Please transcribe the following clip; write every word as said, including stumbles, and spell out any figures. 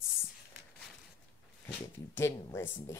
Because if you didn't listen to